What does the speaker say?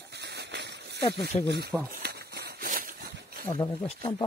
E proseguo di qua. Guardate questa.